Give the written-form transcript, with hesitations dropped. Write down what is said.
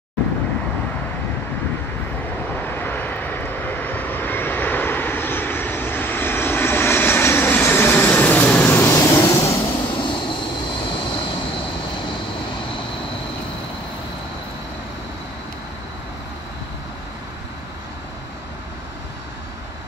(no speech)